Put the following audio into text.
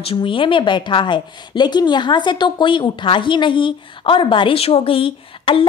मजमुए में बैठा है, लेकिन यहाँ से तो कोई उठा ही नहीं और बारिश हो गई। अल्लाह।